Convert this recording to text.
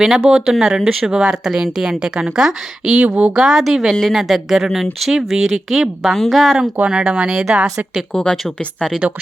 వినబోతున్న రెండు శుభవార్తలు ఏంటి అంటే కనుక, ఈ ఉగాది వెళ్ళిన దగ్గర నుంచి వీరికి బంగారం కొనడం అనేది ఆసక్తి ఎక్కువగా చూపిస్తారు. ఇది ఒక